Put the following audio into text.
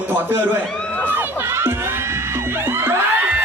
ถอดเสื้อด้วย